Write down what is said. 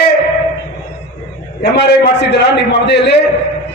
MRI ಮಾಡಿಸಿದ್ದೀರಾ ನಿಮ್ಮ ಅವಧಿಯಲ್ಲಿ?